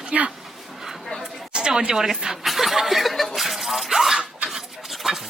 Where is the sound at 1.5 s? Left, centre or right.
Right.